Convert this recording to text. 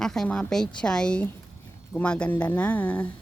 Aking mga pechay, gumaganda na.